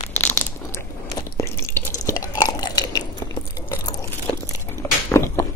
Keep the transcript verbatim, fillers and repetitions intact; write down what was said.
(no speech)